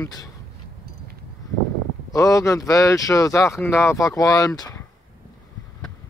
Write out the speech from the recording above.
Irgendwelche Sachen da verqualmt.